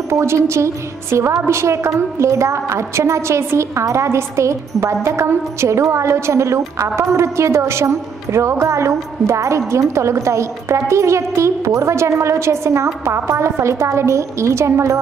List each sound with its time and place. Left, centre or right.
0.1 s a woman's voice: right